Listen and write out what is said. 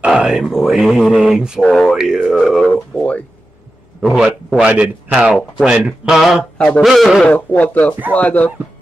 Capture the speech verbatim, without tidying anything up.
I'm waiting for you. Boy. What? Why did? How? When? Huh? How the, the what the, why the...